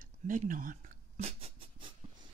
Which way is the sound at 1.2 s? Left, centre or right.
Right.